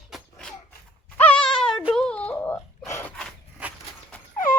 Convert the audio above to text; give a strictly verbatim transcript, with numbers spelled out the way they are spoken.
આ.